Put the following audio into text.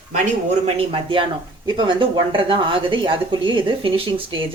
மணி 1 மணி மத்தியானம். இப்போ வந்து 1:30 தான் ஆகுது. அதுக்குள்ளேயே இது ஃபினிஷிங் ஸ்டேஜ்.